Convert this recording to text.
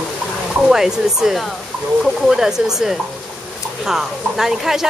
枯萎是不是？枯枯的，是不是？好，那你看一下。